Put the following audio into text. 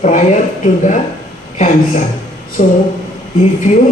Prior to the cancer. So if you